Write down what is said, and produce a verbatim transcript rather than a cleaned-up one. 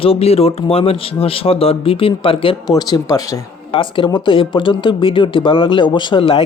Jubilee road, Mymensingh সদর, বিপিন পার্কের পশ্চিম পাশে। আজকের মতো এ পর্যন্ত। ভিডিওটি ভালো লাগলে অবশ্যই লাইক।